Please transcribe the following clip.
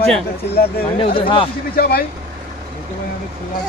उधर हाँ। पीछे पीछे भाई।